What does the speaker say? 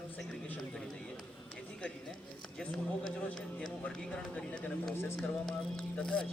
Segregation કરી દઈએ, જેથી કરીને જે સૂકો કચરો છે તેનું વર્ગીકરણ કરીને તેને પ્રોસેસ કરવામાં આવે તથા.